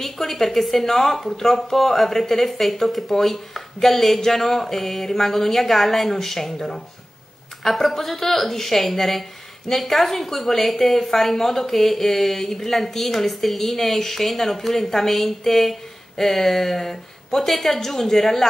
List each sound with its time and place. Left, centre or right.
0.0 s a woman's voice: centre